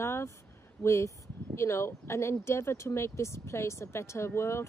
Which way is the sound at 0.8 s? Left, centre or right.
Left.